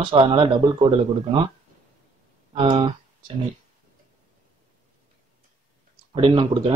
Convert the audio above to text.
So அதனால் double கோடில் கொடுக்கணும். சென்னை அப்படின்னு நான் கொடுக்குறேன்.